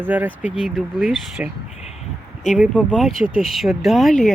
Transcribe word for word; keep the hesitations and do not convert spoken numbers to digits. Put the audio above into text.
Зараз підійду ближче, і ви побачите, що далі.